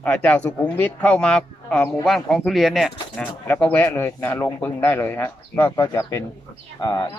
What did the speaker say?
จากสุขุมวิทเข้ามาหมู่บ้านของทุเรียนเนี่ยนะแล้วก็แวะเลยนะลงบึงได้เลยฮะก็จะเป็น